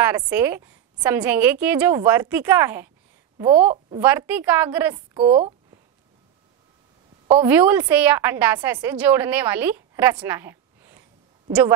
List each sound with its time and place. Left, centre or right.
0.0 s a woman's voice: centre
4.0 s a woman's voice: centre
5.1 s speech: centre
7.2 s a woman's voice: centre